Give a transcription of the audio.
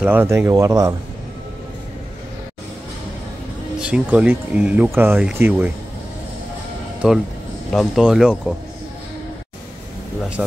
Se la van a tener que guardar. 5 lucas el kiwi. Están todos locos. Las